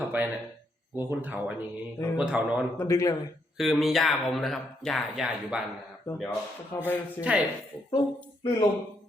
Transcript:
เข้าไปเนี่ยกลัวคนเฒ่าอันนี้ เออ คนเฒ่านอน มันดึกแล้วไง คือมีย่าผมนะครับย่าอยู่บ้านนะครับ เดี๋ยว เข้าไปเสียง ใช่ ลื่นลม